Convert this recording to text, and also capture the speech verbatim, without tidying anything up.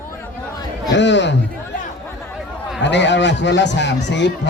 เออ อันนี้เอาละคนละสามสิบ.